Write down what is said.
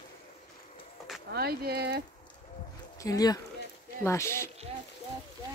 Haydi. Geliyorlar.